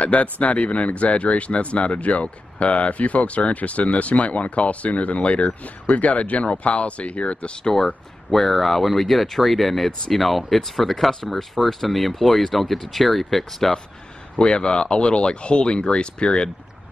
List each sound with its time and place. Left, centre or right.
0.0 s speech: left
5.6 s speech: left
7.6 s speech: left
8.3 s speech: centre
14.4 s speech: left